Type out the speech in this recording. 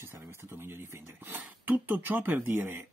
Sarebbe stato meglio difendere. Tutto ciò per dire,